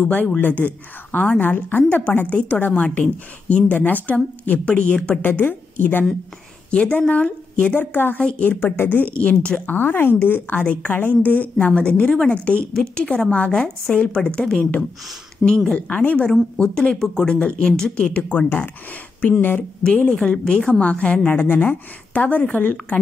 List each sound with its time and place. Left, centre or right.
0.4 s a woman's voice: left
6.7 s a woman's voice: centre
8.2 s speech: centre
8.5 s a woman's voice: left
9.8 s a woman's voice: left; by 17.4 s centre
17.4 s speech: centre
19.8 s a woman's voice: centre